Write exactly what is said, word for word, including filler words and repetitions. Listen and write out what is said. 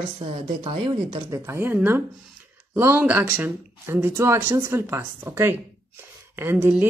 Détaillé ولي درس détaillé. عندنا long action، عندي two actions في ال past، okay. عندي اللي.